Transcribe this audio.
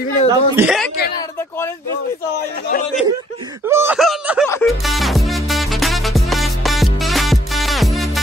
ए केटाहरू त कलेज ड्रेसमै छ अहिले।